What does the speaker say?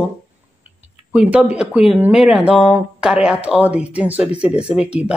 Queen Mariam don carry out all the things wey be say dem say make e buy.